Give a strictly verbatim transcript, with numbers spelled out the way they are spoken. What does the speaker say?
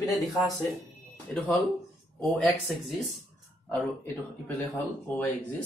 পিনে লিখা আছে, এইটো হ'ল অ' এক্স এক্সিছ আৰু এইটো ইফালে হ'ল অ' ৱাই এক্সিছ।